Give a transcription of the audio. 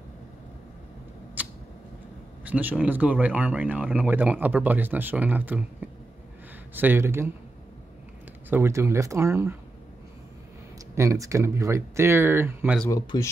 It's not showing. Let's go with right arm right now. I don't know why that one upper body is not showing. I have to save it again. So we're doing left arm, and it's gonna be right there. Might as well push.